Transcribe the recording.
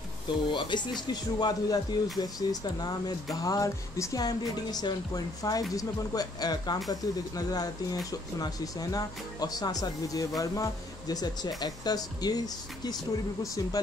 तो अब इस लिस्ट की शुरुआत हो जाती है उस वेब सीरीज़ का नाम है दहाड़, जिसकी IMDb rating है 7.5, जिसमें अपन को काम करते हुए नजर आ जाती हैं सोनाक्षी सिन्हा और साथ साथ विजय वर्मा जैसे अच्छे एक्टर्स। ये इसकी स्टोरी बिल्कुल सिंपल।